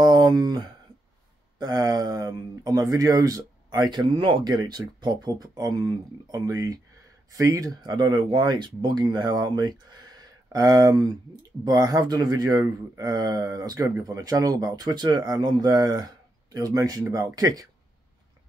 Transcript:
On my videos, I cannot get it to pop up on the feed. I don't know why, it's bugging the hell out of me. But I have done a video that's going to be up on the channel about Twitter, and on there it was mentioned about Kick.